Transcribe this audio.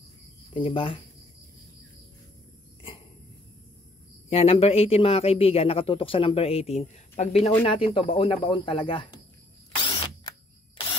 Ito nyo ba? Yan, number 18 mga kaibigan, nakatutok sa number 18. Pag binaon natin to, baon na baon talaga.